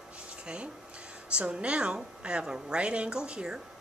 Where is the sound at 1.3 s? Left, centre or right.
Right.